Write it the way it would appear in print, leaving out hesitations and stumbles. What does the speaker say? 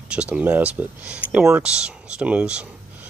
Just a mess, but it works. Still moves.